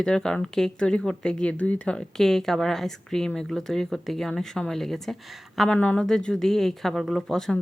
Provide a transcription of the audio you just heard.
কারণ কেক তৈরি করতে গিয়ে দুই কেক আবার আইসক্রিম এগুলো তৈরি করতে গিয়ে অনেক সময় লেগেছে। আমার ননদের যদি এই খাবারগুলো পছন্দ।